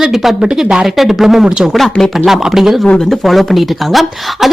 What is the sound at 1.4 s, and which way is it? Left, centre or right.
Speech, right.